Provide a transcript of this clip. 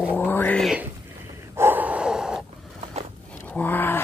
Woi. Wah.